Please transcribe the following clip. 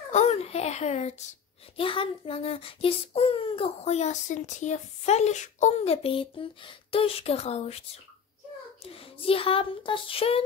Unerhört! Die Handlanger dieses Ungeheuers sind hier völlig ungebeten durchgerauscht. Sie haben das schönste.